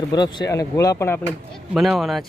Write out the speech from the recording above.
બરફ છે અને ગોળા પણ આપણે બનાવવાના છે.